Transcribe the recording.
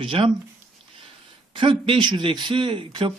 Yapacağım. Kök 500 eksi kök